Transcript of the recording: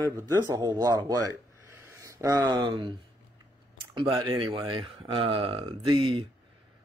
But this will hold a lot of weight. But anyway, the